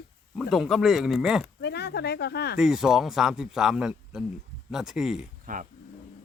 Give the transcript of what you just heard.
มันตรงกับเลขนี่แม่ เวลาเท่าไหร่ก็ค่ะ ตี 2:33 นาที ครับ